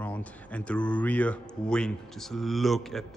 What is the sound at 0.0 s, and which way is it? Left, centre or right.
Speech, centre.